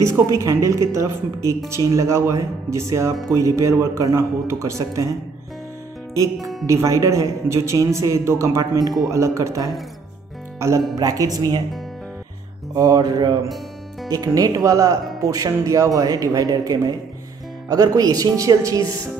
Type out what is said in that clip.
Telescopic handle की तरफ एक चेन लगा हुआ है जिससे आप कोई रिपेयर वर्क करना हो तो कर सकते हैं। एक डिवाइडर है जो चेन से दो कंपार्टमेंट को अलग करता है, अलग ब्रैकेट्स भी हैं और एक नेट वाला पोर्शन दिया हुआ है डिवाइडर के में। अगर कोई एसेंशियल चीज़